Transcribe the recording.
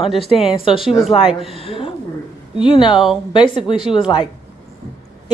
Understand. So she was like, That's why I can get over it. You know, basically she was like,